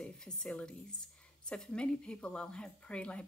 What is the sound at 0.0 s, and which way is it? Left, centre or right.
A woman's voice, centre.